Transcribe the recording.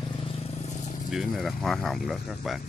Dưới này là hoa hồng đó các bạn.